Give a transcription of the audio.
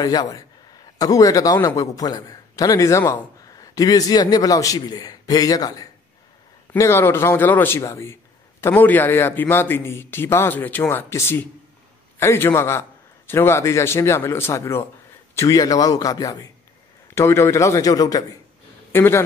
ရပါတယ်။အခုပဲ1000တန်ပွဲကိုဖွင့်လိုက်မယ်။ဒါနဲ့နေစမ်းပါအောင်။ဒီပစ္စည်းကနှစ်ဘယ်လောက်ရှိပြီလဲ။ဘယ်ရက်ကလဲ။နှစ်ကတော့1000ကျော်လောက်တော့ရှိပါပြီ။သမုဒ္ဒရာတွေကဘီမတိနီဒီပါဆိုတဲ့ကျွန်းကပစ္စည်း။အဲ့ဒီကျွန်းမှာကကျွန်တော်ကအသေးချာရှင်းပြမယ်လို့အစပြီးတော့ဂျူကြီးကလက်ဝါးကိုကပြပြီ။တော်ပြီတော်ပြီဒီလောက်ဆိုကျုပ်လှုပ်တက်ပြီ။အင်မတန်။